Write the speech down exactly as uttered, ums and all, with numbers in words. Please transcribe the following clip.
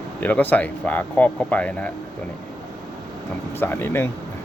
เดี๋ยวเราก็ใส่ฝาครอบเข้าไปนะฮะตัวนี้ ทำความสะอาดนิดนึง